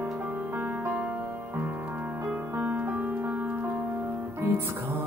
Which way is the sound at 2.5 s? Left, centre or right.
Right.